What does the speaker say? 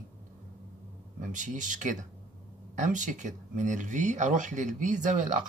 ممشيش كده، امشي كده من ال V أروح لل B زاوية الأقل.